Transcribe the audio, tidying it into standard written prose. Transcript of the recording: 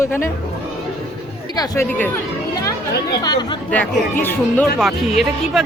এখানে ঠিক আসো এদিকে। দেখো কি সুন্দর পাখি, এটা কি পাখি?